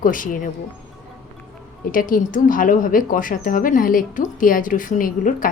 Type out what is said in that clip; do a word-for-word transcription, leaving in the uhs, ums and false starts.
কষিয়ে নেব। এটা কিন্তু ভালোভাবে কষাতে হবে, নাহলে একটু পেঁয়াজ রসুন এগুলোর।